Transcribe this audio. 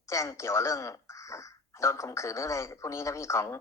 แจ้งเกี่ยวกับเรื่อง โดนข่มขืนหรืออะไรพวกนี้นะพี่ของ